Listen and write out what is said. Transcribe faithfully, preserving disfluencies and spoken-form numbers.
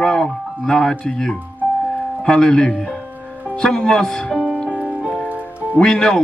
Draw nigh to you. Hallelujah. Some of us, we know.